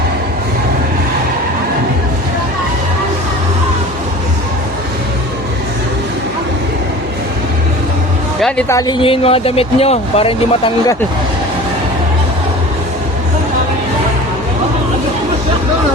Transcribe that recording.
Yan, itali nyo yung mga damit nyo para hindi matanggal.